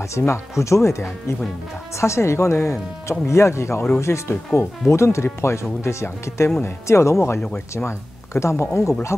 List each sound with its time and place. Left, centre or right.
0.3 s speech: left
7.7 s speech: left